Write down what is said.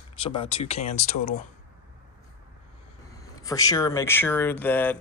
So about 2 cans total. For sure, make sure that